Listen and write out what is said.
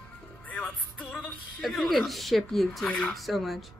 I freaking ship you two so much.